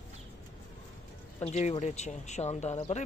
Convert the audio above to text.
पंजे भी बड़े अच्छे हैं, शानदार है। पर।